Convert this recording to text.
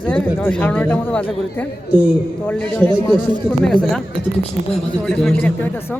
9:30 মতো বাজে ঘুরতে। তো অলরেডি অনেক মানুষ কমে গেছে না। এতটুকু সময় আমাদেরকে দেওয়ার জন্য। দেখতে পাইতেছো।